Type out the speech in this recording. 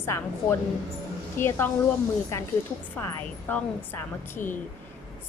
3 คนที่จะต้องร่วมมือกันคือทุกฝ่ายต้องสามัคคี